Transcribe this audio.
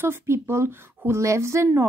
Of people who lives in.